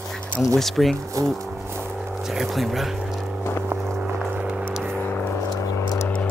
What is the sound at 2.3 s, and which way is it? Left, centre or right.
Speech, centre.